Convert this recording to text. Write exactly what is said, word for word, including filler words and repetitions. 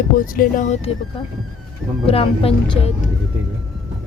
पोचलेलो आहोत. हे बघा, ग्रामपंचायत.